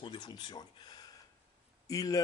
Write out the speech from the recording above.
Defunzioni. Il